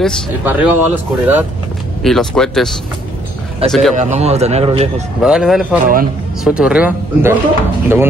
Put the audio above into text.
Y para arriba va la oscuridad. Y los cohetes. Así que andamos de negro, viejos. Va, dale, dale, para bueno. Súbete arriba. De uno.